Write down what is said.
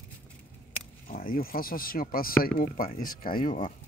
Aí eu faço assim, ó, passo aí. Opa, esse caiu, ó.